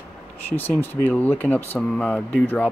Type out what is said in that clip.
She seems to be licking up some dewdrops.